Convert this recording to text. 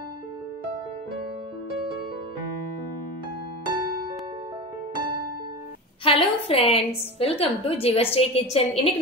Hello friends, welcome to Jeevasri kitchen. இன்னைக்கு